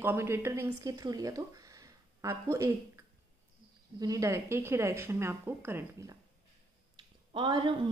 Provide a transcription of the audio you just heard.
Commutator rings के through लिया तो आपको एक ही डायरेक्शन में आपको करंट मिला। और